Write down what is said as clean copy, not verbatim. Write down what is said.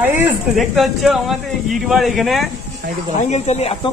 তো দেখতে পাচ্ছ আমাদের ইটবার এখানে সাইকেল চালিয়ে এত।